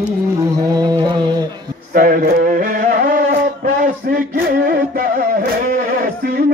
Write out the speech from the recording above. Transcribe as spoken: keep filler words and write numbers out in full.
है। सरे अब्बास गिरता है।